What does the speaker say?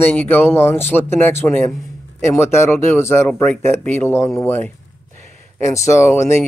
Then you go along and slip the next one in. And what that'll do is that'll break that bead along the way. And then